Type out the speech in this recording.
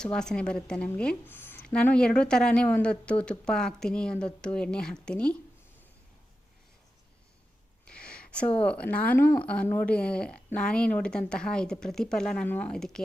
ಸುವಾಸನೆ ಬರುತ್ತೆ ನಮಗೆ. ನಾನು ಎರಡೂ ಥರನೇ ಒಂದೊತ್ತು ತುಪ್ಪ ಹಾಕ್ತೀನಿ, ಒಂದೊತ್ತು ಎಣ್ಣೆ ಹಾಕ್ತೀನಿ. ಸೊ ನಾನೇ ನೋಡಿದಂತಹ ಇದು ಪ್ರತಿಫಲ ನಾನು ಇದಕ್ಕೆ.